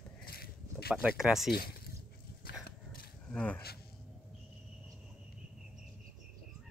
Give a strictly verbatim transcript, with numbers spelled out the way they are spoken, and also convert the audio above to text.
Tempat rekreasi. Nah.